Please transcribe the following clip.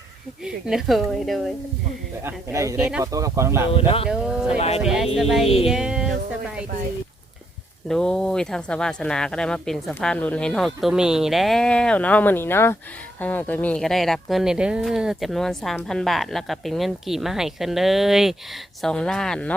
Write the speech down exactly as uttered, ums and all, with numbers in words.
โดยโดย อ่ะจะได้จะได้ขอตัวกับขอน้องหลาน โดยเนาะ โดย สบายดี สบายดีเด้อสบายดี โดยทางสวาสนาก็ได้มาเป็นสะพานบุญให้น้องตัวมีแล้วเนาะมื้อนี้เนาะทางน้องตัวมีก็ได้รับเงินในเด้อจำนวนสามพันบาทแล้วก็เป็นเงินกีบมาให้ขึ้นเลยสองล้านเนาะ